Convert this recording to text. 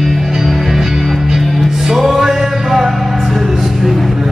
So back to the street.